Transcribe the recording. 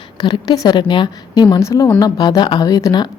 కరెక్టే శరణ్య, నీ మనసులో ఉన్న బాధ ఆవేదన.